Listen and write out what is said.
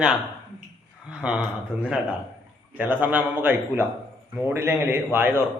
ആ തിന്നിനാട്ടാ. ചില സമയം അമ്മമ്മ കഴിക്കൂല, മൂടില്ലെങ്കിൽ വായ തുറക്കും.